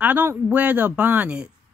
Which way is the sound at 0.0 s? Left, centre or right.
Right.